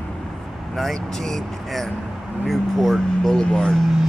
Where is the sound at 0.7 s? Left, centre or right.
Centre.